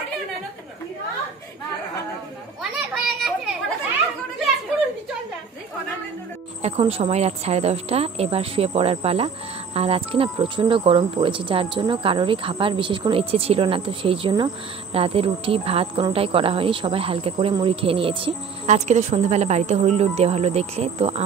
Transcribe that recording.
অনেক হয়ে গেছে। এখন সময় রাত 10:30, এবার শুয়ে পড়ার পালা। আর আজকে না প্রচণ্ড গরম পড়েছে, যার জন্য কারোরই খাবার বিশেষ কোনো ইচ্ছে ছিল না, তো সেই জন্য রাতে রুটি ভাত কোনোটাই করা হয়নি, সবাই হালকা করে মুড়ি খেয়ে নিয়েছি। আজকে তো সন্ধ্যাবেলা বাড়িতে হরিলুট দেওয়া হলো দেখলে, তো।